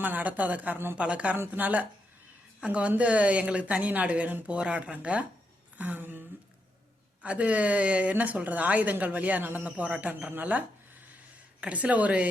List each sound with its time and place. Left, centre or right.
0.0 s a woman's voice: right
11.6 s a woman's voice: centre